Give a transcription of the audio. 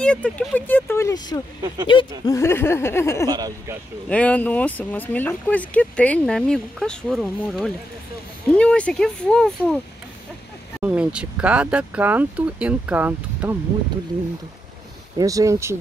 Bonito, que bonito, olha só. Parado do cachorro. É, nossa, mas a melhor coisa que tem, né, amigo? Cachorro, amor, olha. Nossa, que fofo! Realmente, cada canto encanto. Tá muito lindo. E, gente,